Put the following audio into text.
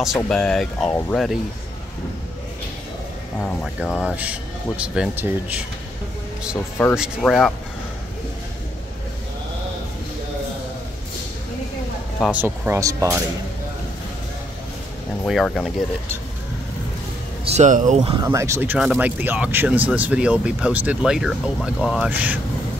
Fossil bag already. Oh my gosh, looks vintage. So first wrap, Fossil crossbody, and we are gonna get it. So I'm actually trying to make the auction, so this video will be posted later. Oh my gosh.